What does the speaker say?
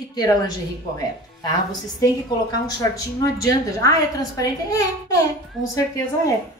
Ter a lingerie correta, tá? Vocês têm que colocar um shortinho, não adianta. Ah, é transparente? É, com certeza é.